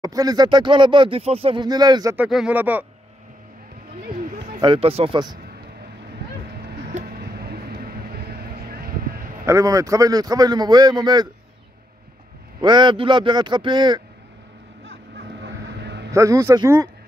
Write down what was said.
Après les attaquants là-bas, défenseurs, vous venez là, les attaquants ils vont là-bas. Allez, passez en face. Allez Mohamed, travaille-le, travaille-le, Mohamed. Ouais Mohamed. Ouais Abdullah, bien rattrapé. Ça joue, ça joue.